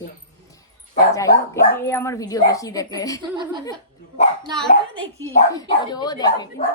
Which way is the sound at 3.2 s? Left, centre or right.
Centre.